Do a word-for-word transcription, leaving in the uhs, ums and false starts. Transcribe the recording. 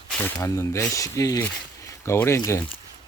봤는데 시기가 올해 이제.